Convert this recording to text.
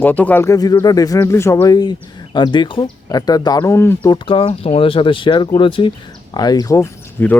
গতকালকের ভিডিওটা ডেফিনেটলি সবাই দেখো, একটা দারুণ টোটকা তোমাদের সাথে শেয়ার করেছি। I hope video.